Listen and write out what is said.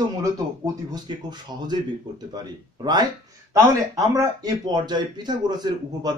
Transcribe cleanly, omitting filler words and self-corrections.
মূলত অতিভুজকে খুব সহজেই বের করতে পারি, রাইট? তাহলে আমরা এ পর্যায়ে পিথাগোরাসের উপপাদ্য।